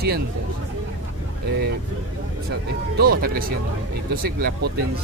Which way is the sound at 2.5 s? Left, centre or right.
Right.